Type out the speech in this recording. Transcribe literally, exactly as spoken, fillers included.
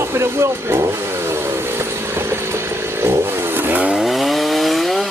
But it will be.